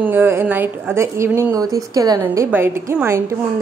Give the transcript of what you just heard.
Night అదే evening తీసుకెళ్ళానండి బయటికి. మా ఇంటి ముందు.